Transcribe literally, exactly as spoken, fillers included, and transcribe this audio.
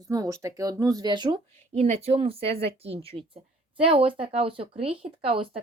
Знову ж таки, одну зв'яжу, і на цьому все закінчується. Це ось така ось крихітка, ось така.